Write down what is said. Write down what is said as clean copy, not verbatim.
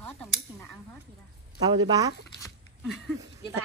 Hết không biết chừng nào ăn hết gì đâu. Tao đi bán. Đi bán.